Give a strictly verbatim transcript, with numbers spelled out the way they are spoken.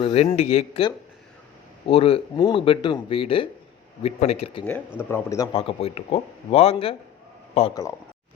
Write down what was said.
ரெண்டு ஏக்கர் ஒரு மூணு பெட்ரூம் வீடு விற்பனைக்கு இருக்குங்க. அந்த ப்ராப்பர்ட்டி தான் பார்க்க போயிட்டுருக்கோம். வாங்க பார்க்கலாம்.